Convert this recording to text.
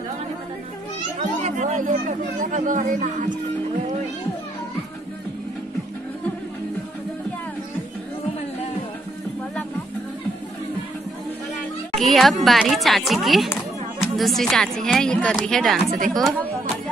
कि अब बारी चाची की, दूसरी चाची है, ये कर रही है डांस। देखो।